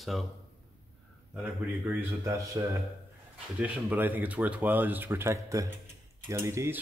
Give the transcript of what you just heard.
So not everybody agrees with that addition, but I think it's worthwhile just to protect the LEDs.